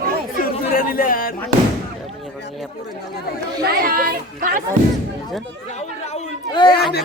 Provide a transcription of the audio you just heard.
आणि हे बघा, या पद्धतीने सगळेजण. आणि.